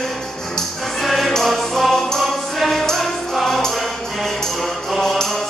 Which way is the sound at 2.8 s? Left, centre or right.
Centre.